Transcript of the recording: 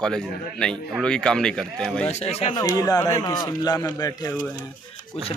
College में नहीं, हम लोग ये काम नहीं करते हैं भाई। बस ऐसा फील आ रहा है कि शिमला में बैठे हुए हैं कुछ।